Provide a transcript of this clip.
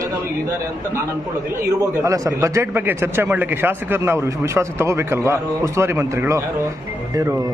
ಇದ್ದಾರೆ ಅಂತ ನಾನು ಅನ್ಕೊಳ್ಳೋದಿಲ್ಲ, ಇರ್ಬೋದು. ಅಲ್ಲ ಸರ್, ಬಜೆಟ್ ಬಗ್ಗೆ ಚರ್ಚೆ ಮಾಡಲಿಕ್ಕೆ ಶಾಸಕರನ್ನ ಅವರು ವಿಶ್ವಾಸಕ್ಕೆ ತಗೋಬೇಕಲ್ವಾ? ಉಸ್ತುವಾರಿ ಮಂತ್ರಿಗಳು. ಯಾರು? ಯಾರು?